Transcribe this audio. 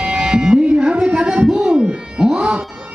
นิ่งแล้วด้วยกันทั้งคู่ออก